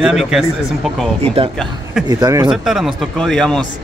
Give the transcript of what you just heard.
Dinámica es un poco complicada. Y también Por suerte ahora nos tocó, digamos,